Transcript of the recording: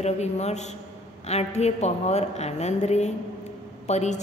વિમર્શ, આઠે પહોર આનંદ રે.